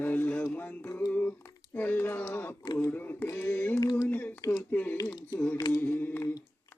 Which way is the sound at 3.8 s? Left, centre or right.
Left.